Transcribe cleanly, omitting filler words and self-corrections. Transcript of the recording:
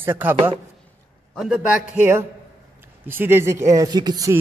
The cover. On the back here, you see there's a, if you could see.